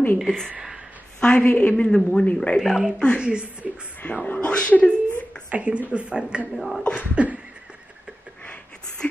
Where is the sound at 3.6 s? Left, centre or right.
Right.